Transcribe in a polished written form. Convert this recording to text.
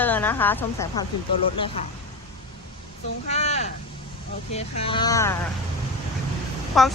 นะคะ ชมแสงผ่านฟิล์มตัวรถเลยค่ะ สูงค่ะ โอเคค่ะ ความ